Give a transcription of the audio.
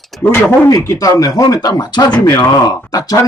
여기 홈이 있기 때문에 홈에 딱 맞춰주면 딱 자리.